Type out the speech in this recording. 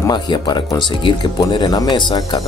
Magia para conseguir que poner en la mesa cada